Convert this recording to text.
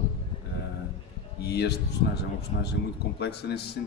E este personagem é uma personagem muito complexa nesse sentido.